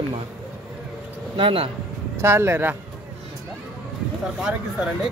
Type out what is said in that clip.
నాన్న చాలేరా. Sir car ఎక్కిస్తారండి.